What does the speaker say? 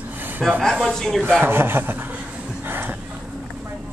Now, at Monsignor Farrell,